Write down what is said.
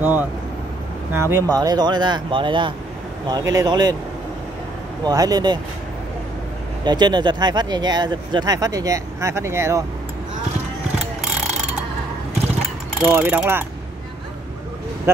Rồi. Nào bây giờ mở lê gió này ra, mở này ra, mở cái lê gió lên, mở hết lên đây. Để chân là giật hai phát nhẹ nhẹ, giật hai phát nhẹ nhẹ, hai phát nhẹ nhẹ thôi. Rồi mới đóng lại.